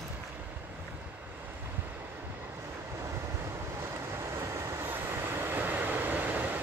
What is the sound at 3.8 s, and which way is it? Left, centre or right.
Vehicle, right.